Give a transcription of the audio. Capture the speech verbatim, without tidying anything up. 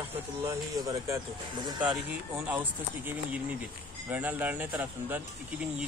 Rahmetullahi ve berekatuhu. Bugün tarihi on Ağustos iki bin yirmi bir. Vernal Derneği tarafından iki bin yirmi.